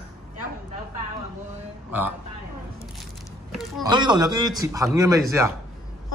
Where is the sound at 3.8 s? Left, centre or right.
Centre.